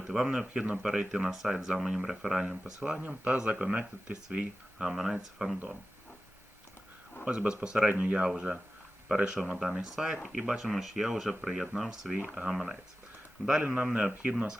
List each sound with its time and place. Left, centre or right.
0.1 s speech: centre; by 4.4 s right
4.8 s speech: centre
7.3 s speech: centre
9.6 s speech: centre
12.1 s speech: centre
13.6 s speech: right